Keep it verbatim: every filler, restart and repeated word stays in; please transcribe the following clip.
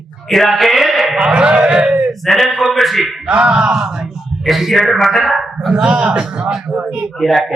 ইরাকের চেনেন কম বেশি? বেশি কি ইরাকের মাঠে না? ইরাকের।